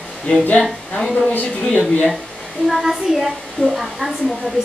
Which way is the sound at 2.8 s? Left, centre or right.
Centre.